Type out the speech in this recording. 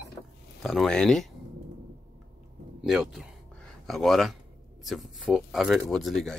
Tá no N, neutro. Agora, se for, vou desligar.